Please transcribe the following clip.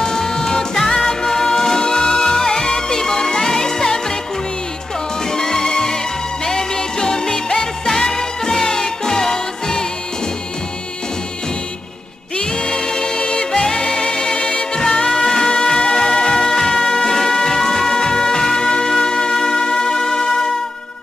T'amo e ti vorrei sempre qui con me, nei miei giorni per sempre così. Ti vedrò.